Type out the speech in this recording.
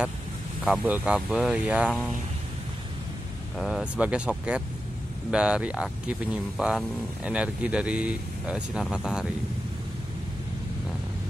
Kabel-kabel yang sebagai soket dari aki penyimpan energi dari sinar matahari. Nah.